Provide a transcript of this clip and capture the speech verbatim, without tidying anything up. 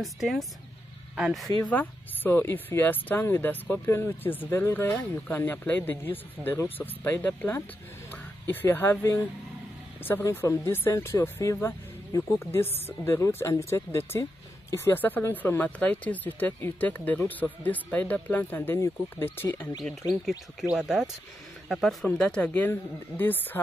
Stings and fever. So if you are stung with a scorpion, which is very rare, you can apply the juice of the roots of spider plant. If you are having suffering from dysentery or fever, you cook this the roots and you take the tea. If you are suffering from arthritis, you take you take the roots of this spider plant and then you cook the tea and you drink it to cure that. Apart from that, again, this.